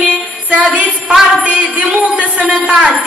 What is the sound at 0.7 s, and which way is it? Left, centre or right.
Jingle bell, right.